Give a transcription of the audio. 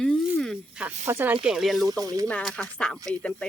ค่ะ เพราะฉะนั้นเก่งเรียนรู้ตรงนี้มาค่ะ 3 ปีเต็มๆ